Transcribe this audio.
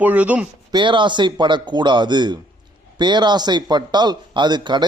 எப்பொழுதும் பேராசைப்படக்கூடாது. பேராசைப்பட்டால் அது.